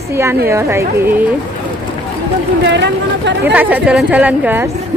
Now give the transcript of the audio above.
Sian ya saiki. Kita ajak jalan-jalan, guys.